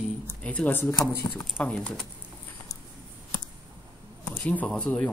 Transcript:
哎，这个是不是看不清楚？换颜色。我新粉红色的用。